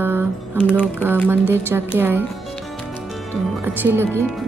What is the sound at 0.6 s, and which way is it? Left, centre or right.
Speech, centre.